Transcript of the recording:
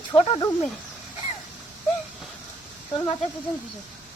ছোট ডুব মেরে শোল মাছের পিছন পিছন।